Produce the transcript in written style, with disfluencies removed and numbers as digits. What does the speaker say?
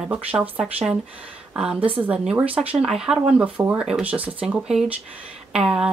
My bookshelf section. This is a newer section. I had one before. It was just a single page, and